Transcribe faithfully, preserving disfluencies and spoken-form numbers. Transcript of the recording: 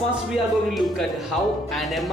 First, we are going to look at how an M